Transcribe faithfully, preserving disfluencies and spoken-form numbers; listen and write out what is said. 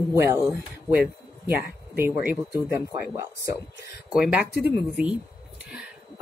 Well with, yeah, they were able to do them quite well. So going back to the movie.